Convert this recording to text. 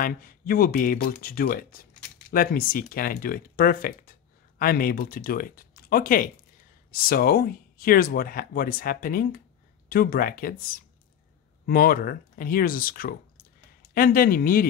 You will be able to do it. Let me see, can I do it? Perfect. I'm able to do it. Okay, so here's what is happening. Two brackets, motor, and here's a screw. And then immediately